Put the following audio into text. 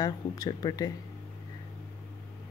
खूब चटपटे।